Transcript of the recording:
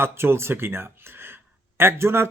চলছে কিনা। একজনার।